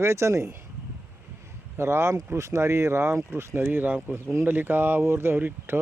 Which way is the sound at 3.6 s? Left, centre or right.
Right.